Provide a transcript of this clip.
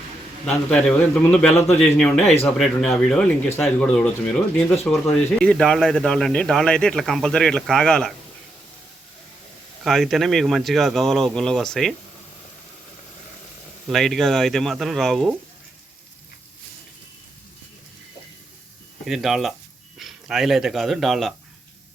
దాంతో తయారైపోతుంది. ఇంతకుముందు బెల్లంతో చేసినవి ఉండే, అవి సపరేట్ ఉండే. ఆ వీడియో లింక్ ఇస్తా, అది కూడా చూడొచ్చు మీరు. దీంతో షుగర్తో చేసి ఇది డాల్డా అయితే డాల్డా అండి. డాల్డా అయితే ఇట్లా కంపల్సరీ ఇట్లా కాగాల, కాగితేనే మీకు మంచిగా గవ్వలు గుల్లగా వస్తాయి. లైట్గా కాగితే మాత్రం రావు. ఇది డాల్డా, ఆయిల్ అయితే కాదు, డాల్డా.